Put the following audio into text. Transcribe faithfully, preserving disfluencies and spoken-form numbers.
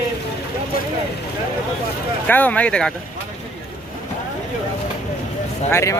काय भाव मागितलं काका? अरे.